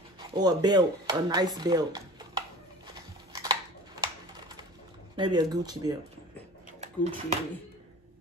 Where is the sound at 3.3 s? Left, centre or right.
Centre.